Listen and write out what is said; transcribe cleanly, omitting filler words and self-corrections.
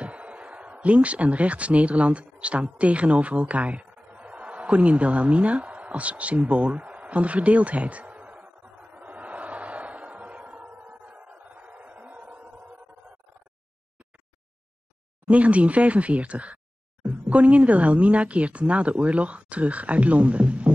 Links en rechts Nederland staan tegenover elkaar. Koningin Wilhelmina als symbool van de verdeeldheid. 1945. Koningin Wilhelmina keert na de oorlog terug uit Londen.